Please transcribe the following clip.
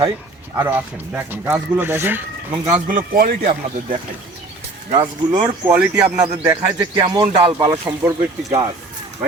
ভাই আরো আসেন, দেখেন গাছগুলো দেখেন এবং গাছগুলোর কোয়ালিটি আপনাদের দেখাই, গাছগুলোর কোয়ালিটি আপনাদের দেখায় যে কেমন ডালপালা সম্পর্ক একটি গাছ।